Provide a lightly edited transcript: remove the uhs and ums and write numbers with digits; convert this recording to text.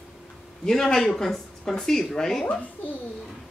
You know how you were conceived, right?